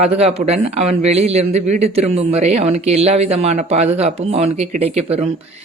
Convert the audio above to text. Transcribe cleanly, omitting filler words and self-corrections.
பாதுகாப்புடன் அவன் வெளியிலிருந்து வீடு திரும்பும் வரை அவனுக்கு எல்லா விதமான பாதுகாப்பும் அவனுக்கு கிடைக்கப்பெறும்.